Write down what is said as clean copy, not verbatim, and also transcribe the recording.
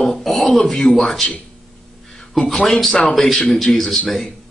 All of you watching who claim salvation in Jesus' name.